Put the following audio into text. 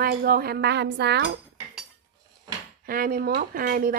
Go 23 26 21 23.